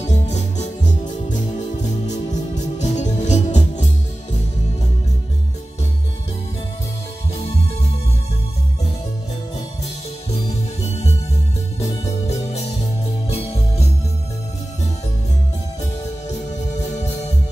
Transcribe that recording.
(no speech)